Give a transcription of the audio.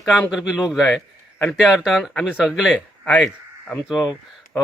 काम करपी लोक जाय आनी त्या अर्थान आमी सगळे आयज आमचो.